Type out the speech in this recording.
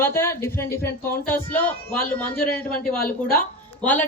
తర్వాత different different counters లో వాళ్ళు మంజూరైనటువంటి వాళ్ళు కూడా వాళ్ళ.